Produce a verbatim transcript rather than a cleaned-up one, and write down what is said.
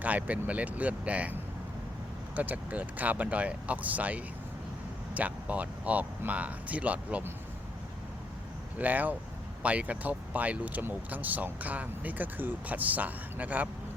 กลายเป็นเมล็ดเลือดแดง ก็จะเกิดคาร์บอนไดออกไซด์ จากปอดออกมาที่หลอดลม แล้วไปกระทบปลายรูจมูกทั้งสองข้าง นี่ก็คือผัสสะนะครับ